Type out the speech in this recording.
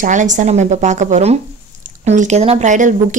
Challenge தான் நம்ம இப்போ பார்க்க போகிறோம். உங்களுக்கு எதனா ப்ரைடல் புக்கிங்.